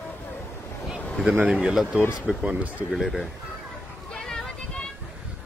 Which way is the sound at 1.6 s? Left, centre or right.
Centre.